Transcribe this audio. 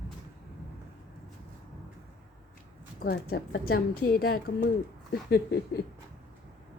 กว่าจะประจำที่ได้ก็มืด